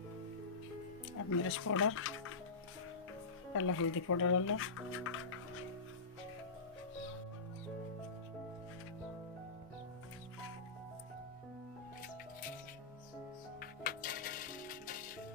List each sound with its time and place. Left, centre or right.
1.3 s speech: left
3.5 s speech: left
13.6 s coin: left